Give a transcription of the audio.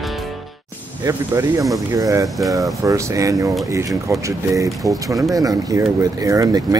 Hey everybody, I'm over here at the first annual Asian Culture Day pool tournament. I'm here with Aaron McMann.